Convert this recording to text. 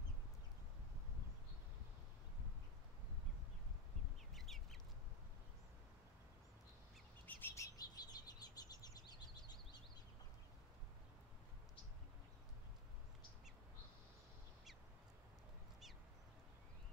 (no speech)